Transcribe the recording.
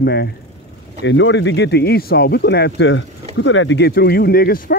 Man, in order to get to Esau, we're gonna have to get through you niggas first.